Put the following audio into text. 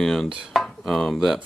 And that